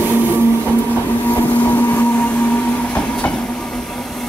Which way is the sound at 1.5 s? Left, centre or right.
Left.